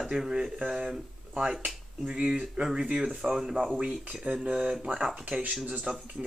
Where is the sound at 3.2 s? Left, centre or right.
Centre.